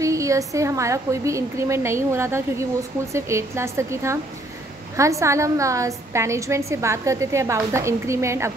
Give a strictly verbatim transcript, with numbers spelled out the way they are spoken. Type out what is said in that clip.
Three years से हमारा कोई भी इंक्रीमेंट नहीं हो रहा था, क्योंकि वो स्कूल सिर्फ एट्थ क्लास तक ही था। हर साल हम मैनेजमेंट से बात करते थे about the increment.